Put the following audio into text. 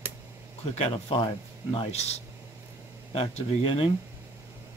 Click out of 5. Nice. Back to beginning.